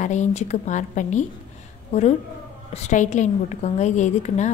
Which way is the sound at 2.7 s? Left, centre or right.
Left.